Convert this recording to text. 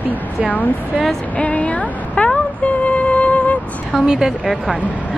The downstairs area. Found it! Tell me there's aircon.